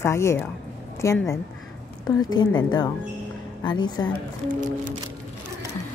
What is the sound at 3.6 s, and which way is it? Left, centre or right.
Speech, centre.